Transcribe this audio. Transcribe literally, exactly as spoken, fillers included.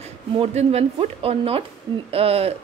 More than one foot or not. Uh,